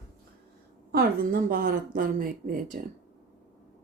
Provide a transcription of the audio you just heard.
Ardından baharatlarımı ekleyeceğim.